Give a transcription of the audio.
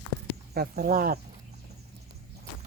ปลาสลาด